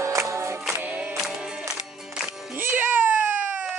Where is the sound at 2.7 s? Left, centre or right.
Right.